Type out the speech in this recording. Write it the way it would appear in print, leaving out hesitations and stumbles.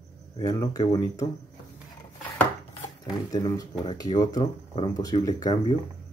Véanlo, qué bonito. También tenemos por aquí otro para un posible cambio.